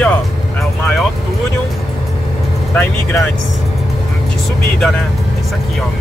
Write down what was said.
Ó, é o maior túnel da Imigrantes de subida, né? Esse aqui, ó.